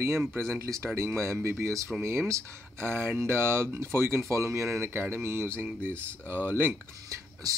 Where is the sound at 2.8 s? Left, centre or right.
Right.